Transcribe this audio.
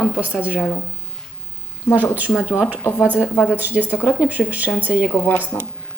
On postać żelu. Może utrzymać mocz o wadze 30-krotnie przewyższającej jego własną.